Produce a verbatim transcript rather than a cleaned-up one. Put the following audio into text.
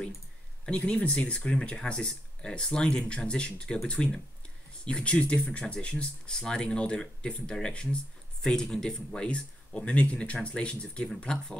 And you can even see the Screen Manager has this uh, slide-in transition to go between them. You can choose different transitions, sliding in all di- different directions, fading in different ways, or mimicking the translations of given platforms.